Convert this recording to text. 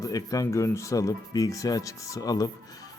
Ekran görüntüsü alıp, bilgisayar çıktısı alıp.